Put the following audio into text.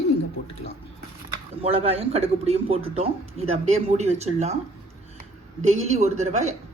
நீங்கள் போட்டுக்கலாம். மிளகாயும் கடுகு பொடியும் போட்டுட்டோம். இதை அப்படியே மூடி வச்சிடலாம். டெய்லி ஒரு தடவை.